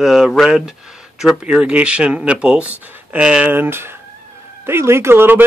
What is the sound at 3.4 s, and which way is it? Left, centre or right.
Speech, right.